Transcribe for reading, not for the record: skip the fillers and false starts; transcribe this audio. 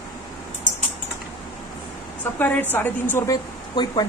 सबका रेट 350 रुपये, कोई।